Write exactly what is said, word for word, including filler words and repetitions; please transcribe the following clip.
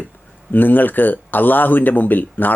നിങ്ങൾക്ക് അള്ളാഹുവിന്റെ മുമ്പിൽ നാളെ.